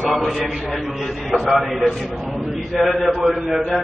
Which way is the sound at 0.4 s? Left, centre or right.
Centre.